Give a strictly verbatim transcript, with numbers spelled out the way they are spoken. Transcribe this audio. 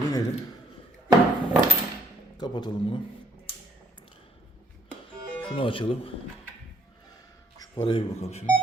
İnelim. Kapatalım bunu. Şunu açalım. Şu paraya bir bakalım şimdi.